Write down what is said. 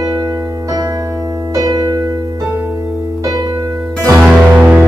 (no speech)